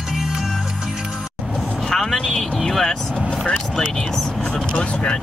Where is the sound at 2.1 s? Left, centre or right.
Centre.